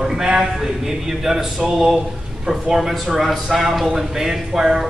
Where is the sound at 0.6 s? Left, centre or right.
Centre.